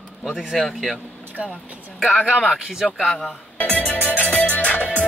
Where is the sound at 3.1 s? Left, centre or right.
Centre.